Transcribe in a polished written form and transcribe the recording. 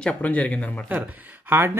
చెప్పడం జరిగింది అనమాట. హార్డ్నెస్.